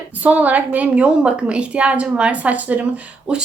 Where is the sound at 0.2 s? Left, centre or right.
Right.